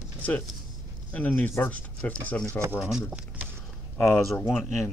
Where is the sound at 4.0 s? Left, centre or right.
Left.